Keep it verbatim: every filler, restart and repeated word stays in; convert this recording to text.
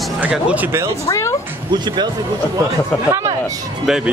I got Gucci belts. Real? Gucci belts and Gucci wallets. How much? Baby.